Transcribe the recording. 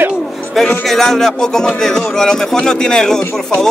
Perro que ladra poco mordedor, o a lo mejor no tiene error, por favor.